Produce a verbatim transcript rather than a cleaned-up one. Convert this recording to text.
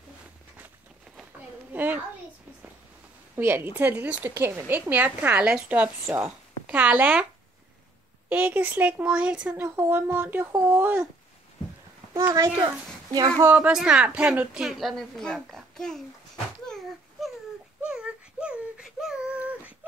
Vi har lige taget et lille stykke kage, men ikke mere. Carla, stop så. Carla, ikke slik mor hele tiden i hovedet, mor ondt i hovedet. Mor er rigtig. Jeg håber snart panodilerne virker.